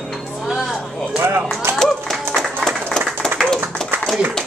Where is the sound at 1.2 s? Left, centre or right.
Right.